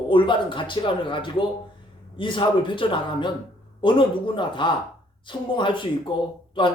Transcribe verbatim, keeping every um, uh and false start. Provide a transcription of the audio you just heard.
올바른 가치관을 가지고 이 사업을 펼쳐나가면 어느 누구나 다 성공할 수 있고 또한.